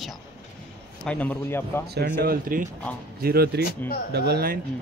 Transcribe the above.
भाई नंबर बोलिए आपका। 733 03 99।